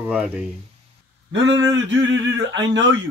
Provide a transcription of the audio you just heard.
Buddy. No, no, no, no, dude, I know you.